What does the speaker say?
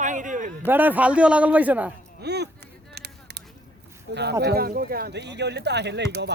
বেড়ায় ফাল দিয়েও লাগাল পাইছে না।